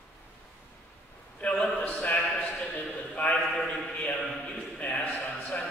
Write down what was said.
Philip is sacristan at the 5:30 p.m. Youth Mass on Sunday.